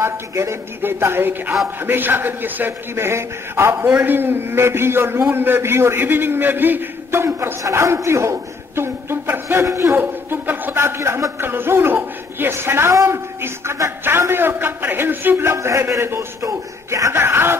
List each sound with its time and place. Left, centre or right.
0.0 s a man's voice: right